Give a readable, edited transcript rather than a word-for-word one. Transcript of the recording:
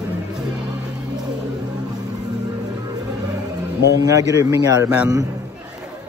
Många grymmingar, men.